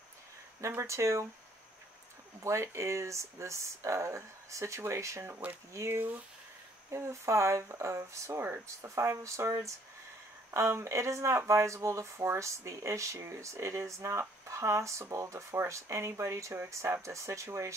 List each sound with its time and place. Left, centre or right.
0.6 s speech: right
2.4 s speech: right
5.3 s speech: right
5.7 s speech: right
10.5 s speech: right